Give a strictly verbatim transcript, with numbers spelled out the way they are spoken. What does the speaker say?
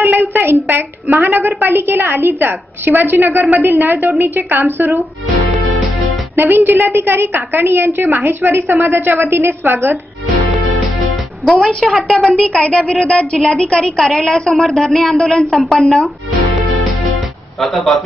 लाईव्हचा impact. महानगरपालिकेला आली जाग. शिवाजीनगरमधील नळ जोडणीचे काम सुरू. नवीन जिल्हाधिकारी काकाणी यांचे माहेश्वरी समाजाच्या वतीने स्वागत. गोवंश हत्याबंदी कायद्याविरोधात जिल्हाधिकारी कार्यालयासमोर धरणे आंदोलन संपन्न. आता बातमी.